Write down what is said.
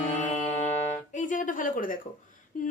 এই জায়গাটা ভালো করে দেখো।